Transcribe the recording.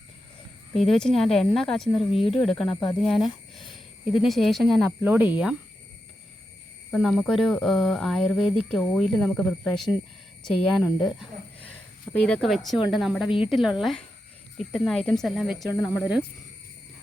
അപ്പോൾ ഇത് വെച്ച് ഞാൻ എണ്ണ കാച്ചുന്നൊരു വീഡിയോ എടുക്കണം. അപ്പോൾ അത് ഞാൻ ഇതിന് ശേഷം ഞാൻ അപ്ലോഡ് ചെയ്യാം. അപ്പം നമുക്കൊരു ആയുർവേദിക് ഓയിൽ നമുക്ക് പ്രിപ്പറേഷൻ ചെയ്യാനുണ്ട്. അപ്പോൾ ഇതൊക്കെ വെച്ചുകൊണ്ട് നമ്മുടെ വീട്ടിലുള്ള കിട്ടുന്ന ഐറ്റംസ് എല്ലാം വെച്ചുകൊണ്ട് നമ്മളൊരു